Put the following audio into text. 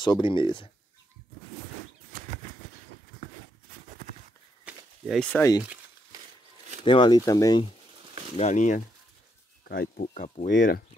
Sobremesa. E é isso aí. Tem ali também galinha capoeira.